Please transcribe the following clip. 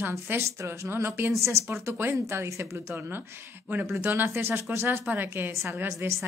ancestros, ¿no? No pienses por tu cuenta, dice Plutón, ¿no? Bueno, Plutón hace esas cosas para que salgas de esa